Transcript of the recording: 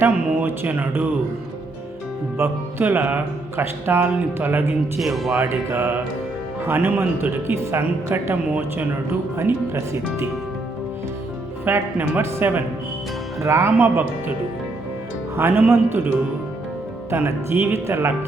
మోచనుడు. భక్తుల కష్టాల్ని తొలగించేవాడిగా హనుమంతుడికి సంకటమోచనుడు అని ప్రసిద్ధి. Fact number 7, రామభక్తుడు. హనుమంతుడు తన జీవిత